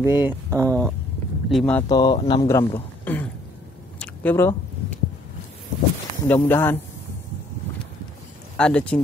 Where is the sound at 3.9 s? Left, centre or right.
Centre.